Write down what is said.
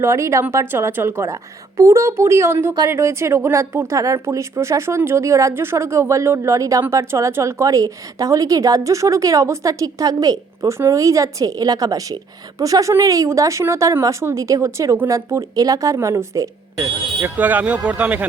Lorry dumper চলাচল করা। পুরোপুরি অন্ধকারে রয়েছে রঘুনাথপুর থানার পুলিশ প্রশাসন। যদিও রাজ্য সড়কে overload lorry dumper চলাচল করে, তাহলে কি রাজ্য সড়কের অবস্থা ঠিক থাকবে? প্রশ্ন রয়েই যাচ্ছে এলাকাবাসীর। প্রশাসনের এই উদাসীনতার মাসুল দিতে হচ্ছে রঘুনাথপুর এলাকার মানুষদের। একটু আগে আমিও পড়তাম এখানে।